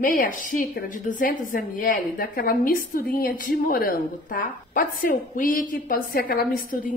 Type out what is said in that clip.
Meia xícara de 200 ml daquela misturinha de morango, tá? Pode ser o Quick, pode ser aquela misturinha.